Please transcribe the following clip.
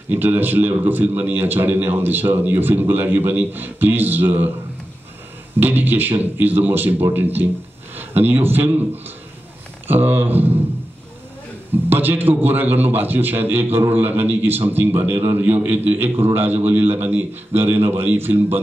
International लेभलको film पनि यहाँ चाँडै नै आउँदैछ। अनि यो फिल्मको लागि पनि please, dedication is the most important thing. अनि यो फिल्म बजेटको कुरा गर्नुभएको थियो, सायद 1 करोड लगानी कि समथिङ भनेर। यो 1 करोड आजभोलि लगानी गरेन भने फिल्म बन्द।